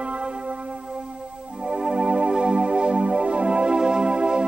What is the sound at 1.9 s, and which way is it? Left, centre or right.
Music, right.